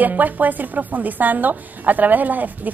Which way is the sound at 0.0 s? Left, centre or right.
Right.